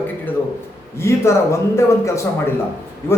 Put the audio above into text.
Bucket ಹಿಡಿದು ಈ ಥರ ಒಂದೇ ಒಂದು ಕೆಲಸ ಮಾಡಿಲ್ಲ. ಇವತ್ತು.